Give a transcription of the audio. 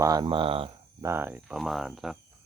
านมาได้ประมาณสัก